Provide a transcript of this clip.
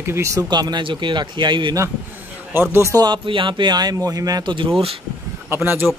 की भी शुभकामनाएं जो कि राखी आई हुई ना। और दोस्तों आप यहाँ पे आए मोही में तो ज़रूर अपना जो।